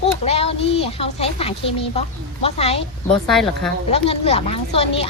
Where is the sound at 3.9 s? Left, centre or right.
Left.